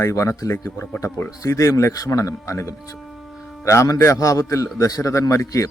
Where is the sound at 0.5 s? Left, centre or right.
Left.